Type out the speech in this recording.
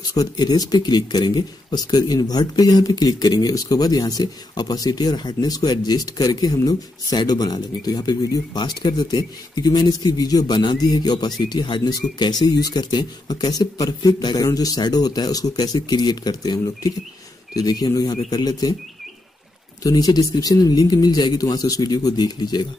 उसके बाद इरेज पे क्लिक करेंगे, उसके बाद इन्वर्ट पे यहाँ पे क्लिक करेंगे, उसके बाद यहाँ से ऑपेसिटी और हार्डनेस को एडजस्ट करके हम लोग शैडो बना लेंगे। तो यहाँ पे वीडियो फास्ट कर देते हैं क्योंकि मैंने इसकी वीडियो बना दी है कि ऑपेसिटी हार्डनेस को कैसे यूज करते हैं और कैसे परफेक्ट बैकग्राउंड जो शैडो होता है उसको कैसे क्रिएट करते हैं हम लोग, ठीक है। तो देखिए हम लोग यहाँ पे कर लेते हैं। तो नीचे डिस्क्रिप्शन में लिंक मिल जाएगी, तो वहां से उस वीडियो को देख लीजिएगा।